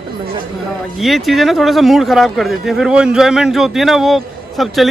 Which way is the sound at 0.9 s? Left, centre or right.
Centre.